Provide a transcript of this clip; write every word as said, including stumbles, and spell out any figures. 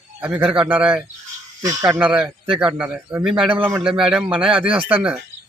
आम्ही घर काढणार आहे, ते काढणार आहे, ते काढणार आहे. मी मॅडमला म्हटलं, मॅडम, मनाई आदेश असताना.